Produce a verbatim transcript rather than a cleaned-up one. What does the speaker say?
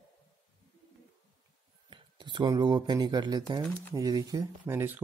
तो इसको हम लोग ओपन ही कर लेते हैं। ये देखिए मैंने इसको।